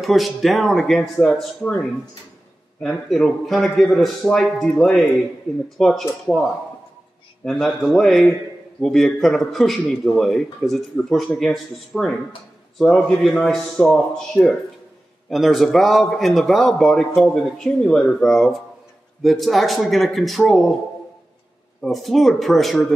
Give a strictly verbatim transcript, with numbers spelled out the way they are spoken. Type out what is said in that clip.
Push down against that spring, and it'll kind of give it a slight delay in the clutch apply. And that delay will be a kind of a cushiony delay because it's, you're pushing against the spring. So that'll give you a nice soft shift. And there's a valve in the valve body called an accumulator valve that's actually gonna control uh, fluid pressure.